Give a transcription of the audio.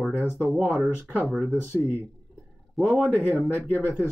As the waters cover the sea. Woe unto him that giveth his